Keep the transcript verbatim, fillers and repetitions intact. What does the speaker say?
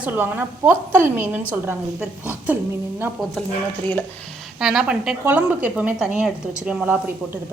சொல்லுவாங்கன்னா போத்தல் மீனுன்னு சொல்கிறாங்க. இது பேர் போத்தல் மீன். என்ன போத்தல் மீனோ தெரியல. நான் என்ன பண்ணிட்டேன், குழம்புக்கு எப்போவுமே தனியாக எடுத்து வச்சுருவேன், மிளகாப்பொடி போட்டு இது.